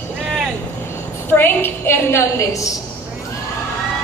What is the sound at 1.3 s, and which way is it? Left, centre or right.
A woman's voice, left.